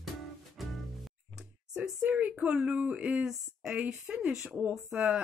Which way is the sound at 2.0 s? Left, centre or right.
Right.